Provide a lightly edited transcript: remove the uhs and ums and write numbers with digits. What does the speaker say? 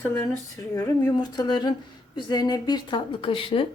Yumurtalarını sürüyorum. Yumurtaların üzerine bir tatlı kaşığı.